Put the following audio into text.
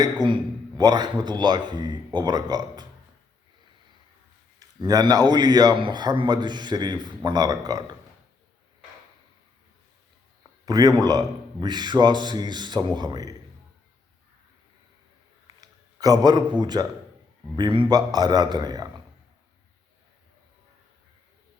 അലൈക്കും വറഹ്മത്തുള്ളാഹി വബറകാത്ത്. ഞാൻ ഔലിയ മുഹമ്മദ് ഷരീഫ് മണ്ണാർക്കാട്. പ്രിയമുള്ള വിശ്വാസി സമൂഹമേ, ഖബർ പൂജ ബിംബ ആരാധനയാണ്.